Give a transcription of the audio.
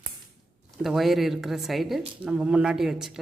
இந்த ஒயர் இருக்கிற சைடு நம்ம முன்னாடி வச்சுக்கலாம்.